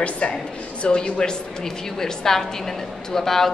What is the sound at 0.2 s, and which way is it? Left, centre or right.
Speech, left.